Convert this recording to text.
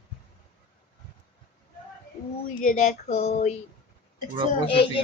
ওই যে দেখো, এই যে।